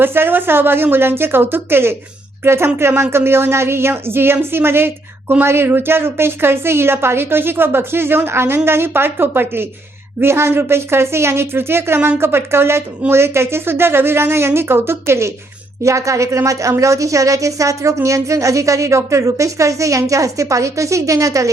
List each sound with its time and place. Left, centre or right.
0.0 s a woman's voice: right
15.8 s a woman's voice: right